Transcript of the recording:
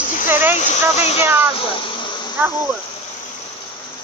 Diferente para vender água na rua.